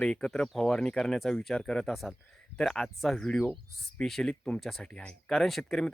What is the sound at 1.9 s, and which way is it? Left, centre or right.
Speech, centre.